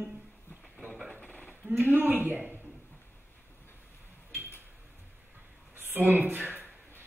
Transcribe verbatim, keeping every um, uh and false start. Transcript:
Nu prea. Nu e. Sunt.